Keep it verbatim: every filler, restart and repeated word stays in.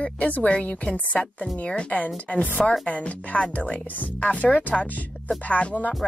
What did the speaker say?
Is where you can set the near end and far end pad delays. After a touch, the pad will not